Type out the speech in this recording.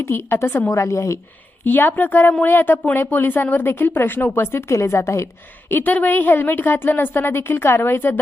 आता समोर आली आहे. या प्रकारामुळे आता पुणे पोलिसांवर देखील प्रश्न उपस्थित केले जात आहेत. इतर वेळी हेल्मेट घातलं नसताना देखील कारवाईचा.